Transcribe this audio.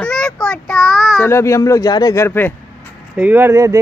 नहीं पता। चलो अभी हम लोग जा रहे हैं घर पे। रविवार।